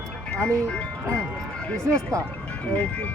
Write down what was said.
आणि विशेषतः.